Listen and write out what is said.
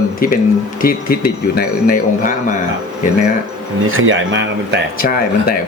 ที่เป็นที่ติดอยู่ในองค์พระมาเห็นไหมฮะ อันนี้ขยายมากแล้วมันแตก ใช่มันแตก